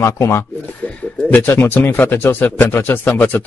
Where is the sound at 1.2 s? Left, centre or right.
Left.